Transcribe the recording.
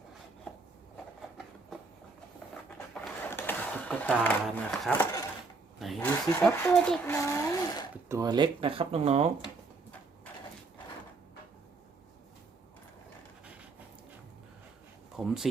ตุ๊กตานะครับ ไหนดูสิครับ ตัวเด็กน้อย เป็นตัวเล็กนะครับน้องๆ ผมสี